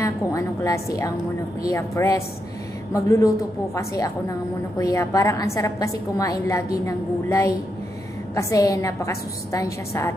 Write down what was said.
Kung anong klase ang monokuya fresh. Magluluto po kasi ako ng monokuya. Parang ang sarap kasi kumain lagi ng gulay. Kasi napakasustansya sa